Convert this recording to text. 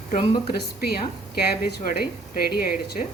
ரொம்ப கிறிஸ்பியாக கேபேஜ் வடை ரெடி ஆயிடுச்சு.